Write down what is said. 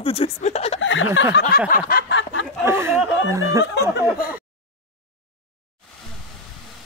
Du chewst.